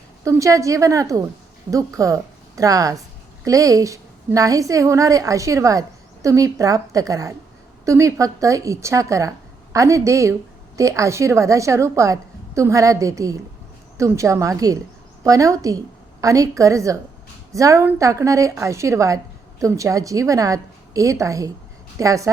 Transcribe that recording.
तुमच्या जीवनातून दुःख, त्रास, क्लेश नाहीसे होणारे आशीर्वाद तुम्ही प्राप्त कराल. तुम्ही फक्त इच्छा करा आणि देव ते आशीर्वादाच्या रूपात तुम्हाला देतील. तुमच्या मागील पनवती आणि कर्ज जाळून टाकणारे आशीर्वाद तुमच्या जीवनात येत आहे. त्यासाठी.